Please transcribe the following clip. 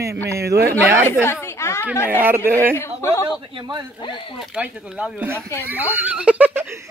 Me duele, me arde. Aquí me arde.